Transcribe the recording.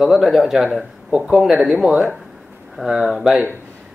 Tuan-tuan nak jawab macam mana? Hukum ni ada lima. Baik.